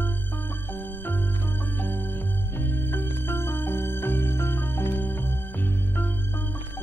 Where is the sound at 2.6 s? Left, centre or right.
Left.